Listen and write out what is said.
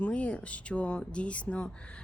Що дійсно.